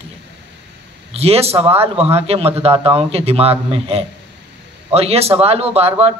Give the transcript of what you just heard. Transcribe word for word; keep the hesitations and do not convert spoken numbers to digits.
है? ये सवाल वहाँ के मतदाताओं के दिमाग में है और ये सवाल वो बार बार।